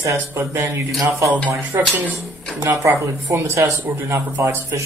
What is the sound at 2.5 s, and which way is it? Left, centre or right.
Speech, right.